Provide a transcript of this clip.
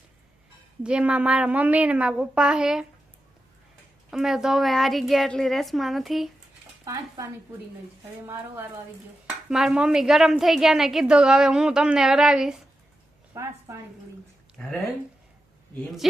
જેમાં મારા મમ્મી ને મારા પપ્પા છે. અમે તો હવે હારી ગયા, એટલી રેસમાં નથી. પાંચ પાણીપુરી નો હવે મારો વારો આવી ગયો. મારા મમ્મી ગરમ થઈ ગયા ને કીધું કે હવે હું તમને હરાવીશ. પાંચ પાણીપુરી. અરે એમ.